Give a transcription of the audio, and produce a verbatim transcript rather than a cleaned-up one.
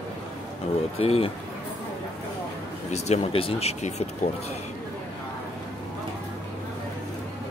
Вот, и везде магазинчики и фудкорт.